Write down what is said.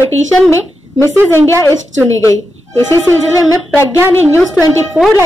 Competition में Mrs India east चुनी गई। इसी सिलसिले में प्रज्ञा ने न्यूज़ 24।